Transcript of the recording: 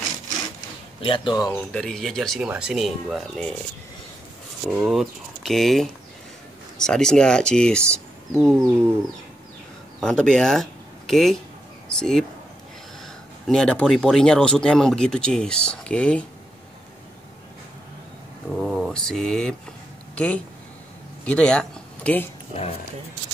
Lihat dong dari jajar sini, Mas. Sini gua nih. Oke. Sadis nggak, Cis? Bu. Mantap ya. Oke. Sip. Ini ada pori-porinya, rosewoodnya emang begitu, Cis. Oke. Tuh, sip. Oke. Gitu ya. Oke. Nah.